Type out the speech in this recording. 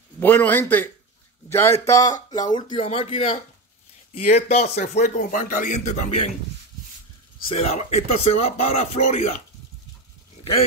Bueno, gente, ya está la última máquina y esta se fue con pan caliente también. Esta se va para Florida. Ok.